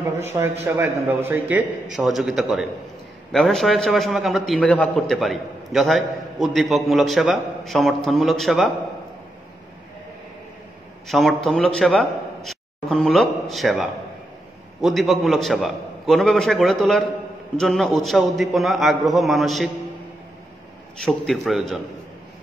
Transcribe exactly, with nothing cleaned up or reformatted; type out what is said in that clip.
ব্যবসা সহায়ক সেবা একজন ব্যবসায়ীকে সহযোগিতা করে। ব্যবসা সহায়ক সেবা সময়কে আমরা তিন ভাগে ভাগ করতে পারি, যথায় উদ্দীপকমূলক সেবা, সমর্থনমূলক সেবা, সমর্থনমূলক সেবা, সংরক্ষণমূলক সেবা। উদ্দীপকমূলক সেবা কোনো ব্যবসায় গড়ে তোলার জন্য উৎসাহ, উদ্দীপনা, আগ্রহ, মানসিক শক্তির প্রয়োজন।